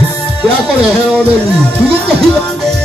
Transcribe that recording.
Yakũrehera ũtheri. Tuthũke.